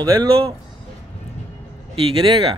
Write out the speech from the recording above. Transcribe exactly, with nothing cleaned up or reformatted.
Modelo Y.